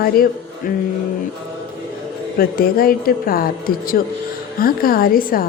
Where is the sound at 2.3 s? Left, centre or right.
Left.